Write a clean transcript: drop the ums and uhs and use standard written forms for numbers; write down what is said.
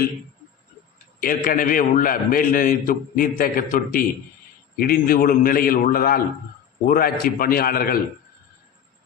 ஏற்கனவே உள்ள மேல்நிலை நீர்த்தேக்க தொட்டி இடிந்து விழும் நிலையில் உள்ளதால் ஊராட்சி பணியாளர்கள்.